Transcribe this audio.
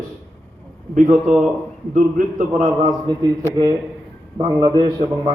বিগত দুর্বৃত্তপনার রাজনীতি থেকে বাংলাদেশ এবং।